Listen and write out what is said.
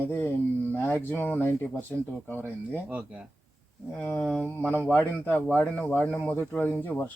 ఇది maximum 90% cover అయింది. Okay. మనం వాడిన మొదటి రోజు నుంచి వర్షం.